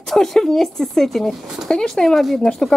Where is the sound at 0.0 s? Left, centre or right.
Centre.